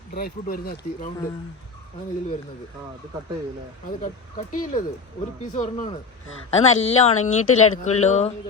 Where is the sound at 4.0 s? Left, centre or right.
Left.